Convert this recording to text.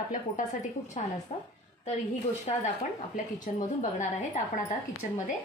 आपल्या पोटासाठी खूप छान असतं. तर ही गोष्ट आज आपण आपल्या किचनमधून बघणार आहे. तर आपण आता किचनमध्ये.